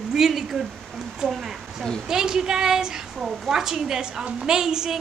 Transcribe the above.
Really good format. So thank you guys for watching this amazing.